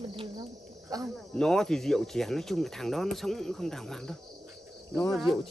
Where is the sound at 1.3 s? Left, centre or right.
Centre.